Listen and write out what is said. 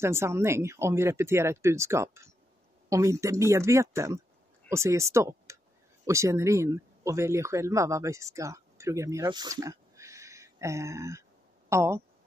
En sanning om vi repeterar ett budskap. Om vi inte är medveten och säger stopp och känner in och väljer själva vad vi ska programmera upp oss med. Ja.